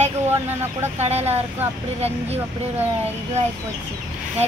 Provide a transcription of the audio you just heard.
ஓடணுன்னா கூட கடையில் இருக்கும். அப்படி ரஞ்சி அப்படி ஒரு இதுவாகி போச்சு.